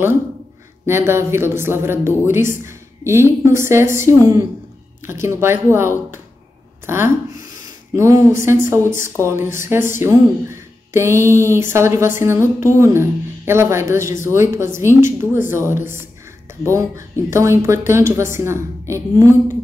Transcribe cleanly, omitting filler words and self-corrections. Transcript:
Né, da Vila dos Lavradores e no CS1, aqui no Bairro Alto, tá? No Centro de Saúde Escola e no CS1 tem sala de vacina noturna, ela vai das 18 às 22 horas, tá bom? Então é importante vacinar, é muito